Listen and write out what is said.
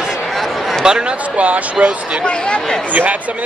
Butternut squash roasted. You had some of